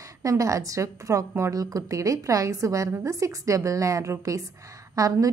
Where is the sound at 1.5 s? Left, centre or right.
Right.